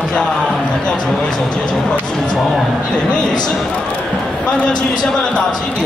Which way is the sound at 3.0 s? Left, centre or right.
Centre.